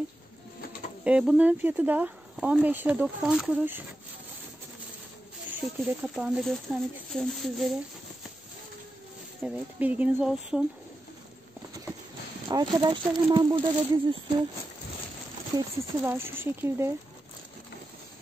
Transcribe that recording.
Bunların fiyatı da 15 lira 90 kuruş. Şu şekilde kapağını da göstermek istiyorum sizlere. Evet, bilginiz olsun. Arkadaşlar hemen burada da dizüstü tepsisi var şu şekilde.